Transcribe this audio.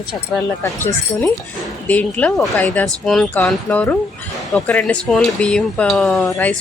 చక్రాల్లో cut చేసుకొని దీంట్లో ఒక 5-6 స్పూన్లు కార్న్ఫ్లవరు, ఒక 2 స్పూన్లు బియ్యం రైస్.